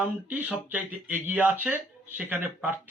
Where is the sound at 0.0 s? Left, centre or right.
Right.